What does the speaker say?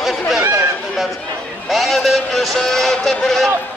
Verkeerd op dit moment. Maar in één keer is tempo erin.